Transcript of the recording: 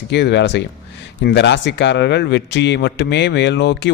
இது வேலை செய்யும். இந்த ராசிக்காரர்கள் வெற்றியை மட்டுமே மேல் நோக்கி.